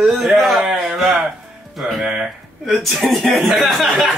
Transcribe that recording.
いやいや、まあそうだね。めっちゃニヤニヤ。